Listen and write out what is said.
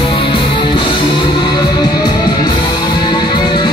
(no speech)